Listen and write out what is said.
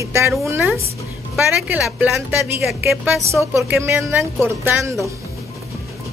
Quitar unas para que la planta diga qué pasó, por qué me andan cortando.